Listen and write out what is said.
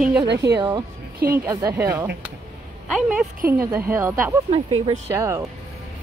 King of the Hill. King of the Hill. I miss King of the Hill. That was my favorite show.